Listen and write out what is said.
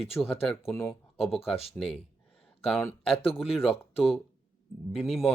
পিছু হটার কোনো অবকাশ নেই, কারণ এতগুলি রক্ত বিনিময়।